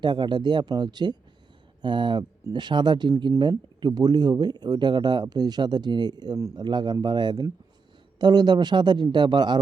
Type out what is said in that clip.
টাকাটা দিয়ে আপনার হচ্ছে সাদা টিন কিনবেন, একটু বলি হবে। ওই টাকাটা আপনি সাদা টিনে লাগান, বাড়াইয়া দেন, তাহলে কিন্তু আপনার সাদা টিনটা আবার আরও।